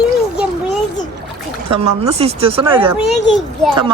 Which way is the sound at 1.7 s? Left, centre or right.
Centre.